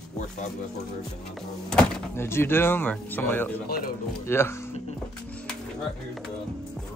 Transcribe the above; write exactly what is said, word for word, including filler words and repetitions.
Worst fiberglass work I've ever seen in my entire life. Did you do them or somebody else? Yeah. Right here's the, the